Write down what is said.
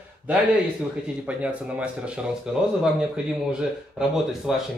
Далее, если вы хотите подняться на мастера шаронской розы, вам необходимо уже работать с вашими